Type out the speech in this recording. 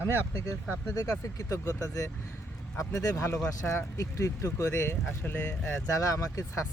আমি আপনাদের কাছে কৃতজ্ঞতা যে আপনাদের ভালোবাসা একটু একটু করে আসলে যারা আমাকে।